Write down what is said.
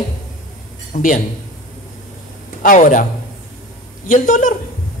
Bien. Ahora, ¿y el dólar?